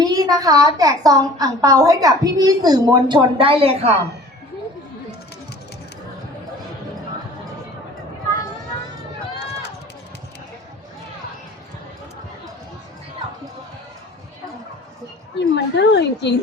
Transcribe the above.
พี่นะคะ แจกซองอั่งเปาให้กับพี่ๆสื่อมวลชนได้เลยค่ะ นี่มันดื้อจริงๆ